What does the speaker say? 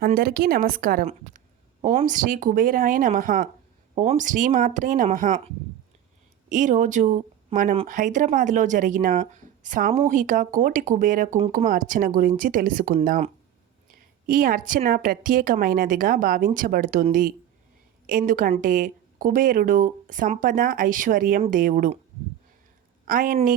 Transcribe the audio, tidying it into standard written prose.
అందరికీ నమస్కారం. ఓం శ్రీ కుబేరాయ నమః. ఓం శ్రీమాత్రే నమః. ఈరోజు మనం హైదరాబాద్లో జరిగిన సామూహిక కోటి కుబేర కుంకుమ అర్చన గురించి తెలుసుకుందాం. ఈ అర్చన ప్రత్యేకమైనదిగా భావించబడుతుంది. ఎందుకంటే కుబేరుడు సంపద, ఐశ్వర్యం దేవుడు. ఆయన్ని.